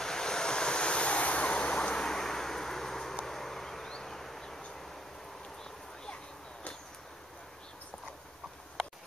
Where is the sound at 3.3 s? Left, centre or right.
Centre.